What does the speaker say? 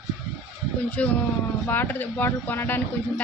కొంచెం water bottle కొనడానికి కొంచెం.